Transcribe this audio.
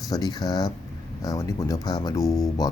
สวัสดีครับวันนี้ผมจะพามาดูบอร์ด